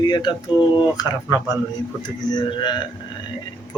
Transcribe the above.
এরিয়াটা তো খারাপ না, ভালোই। পর্তুগিজের।